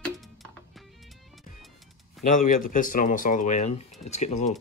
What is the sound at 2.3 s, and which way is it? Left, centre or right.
Speech, left.